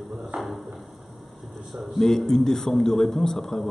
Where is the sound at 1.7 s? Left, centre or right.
Centre.